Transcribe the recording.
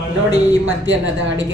ನೋಡಿ, ಮಧ್ಯಾಹ್ನದ ಅಡುಗೆ.